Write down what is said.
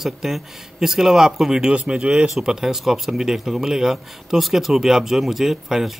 सकते हैं। इसके अलावा आपको वीडियोस में जो है सुपर thanks का ऑप्शन भी देखने को मिलेगा, तो उसके थ्रू भी आप जो है मुझे फाइनेंशियल।